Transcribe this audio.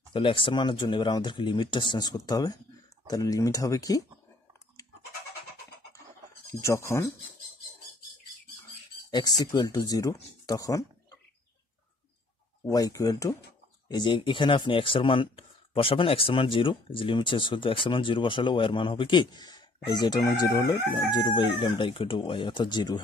তাহলে এক্সের মানের জন্য এবার আমাদেরকে লিমিটটা চেঞ্জ করতে হবে। তাহলে লিমিট হবে কি, যখন x equal to 0 তখন Y equal to, এই যে এখানে আপনি এক্সের মান বসাবেন, এক্সের মান 0, এই যে লিমিট চেঞ্জ করতে এক্সের মান 0 বসালে ওয়াই এর মান হবে কি, এই যে এটার মান 0 হলে 0 by lambda equal to y, অর্থাৎ 0।